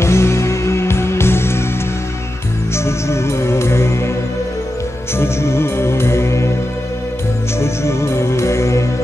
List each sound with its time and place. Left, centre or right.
0.0 s music: left
2.7 s music: left
5.1 s music: left
7.6 s music: left